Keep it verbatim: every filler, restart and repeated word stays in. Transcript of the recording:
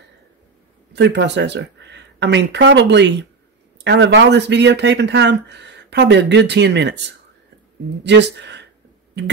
Food processor. I mean, probably out of all this videotaping time, probably a good ten minutes. Just